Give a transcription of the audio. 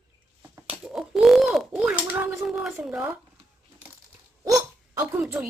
오! 오! 여기서 한 개 성공했습니다. 오! 아, 그럼 저.